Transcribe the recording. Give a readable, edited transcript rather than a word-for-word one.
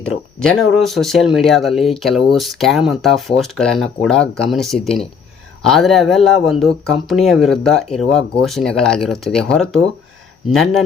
ಜನರು ಸೋಷಿಯಲ್ ಮೀಡಿಯಾದಲ್ಲಿ ಕೆಲವು ಸ್ಕ್ಯಾಮ್ ಅಂತ ಪೋಸ್ಟ್ಗಳನ್ನು ಕೂಡ ಗಮನಿಸಿದ್ದೀನಿ. ಆದರೆ ಅವೆಲ್ಲ ಒಂದು ಕಂಪನಿಯ ವಿರುದ್ಧ ಇರುವ ಘೋಷಣೆಗಳಾಗಿರುತ್ತದೆ ಹೊರತು ನನ್ನ.